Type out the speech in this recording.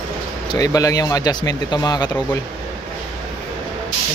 So iba lang yung adjustment ito mga katrobol.